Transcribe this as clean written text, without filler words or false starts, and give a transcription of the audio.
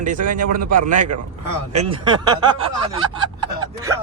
2 ദിവസം കഴിഞ്ഞാൽ ഇവിടുന്ന് പറഞ്ഞേക്കണം.